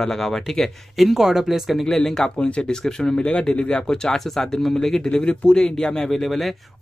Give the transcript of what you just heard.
लगा हुआ है, ठीक है। इनको ऑर्डर प्लेस करने के लिए लिंक आपको नीचे डिस्क्रिप्शन में मिलेगा। डिलीवरी आपको 4 से 7 दिन में मिलेगी। डिलीवरी पूरे इंडिया में अवेलेबल है।